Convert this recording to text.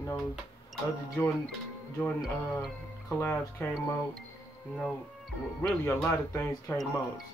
You know, other Jordan collabs came out. You know, really a lot of things came out.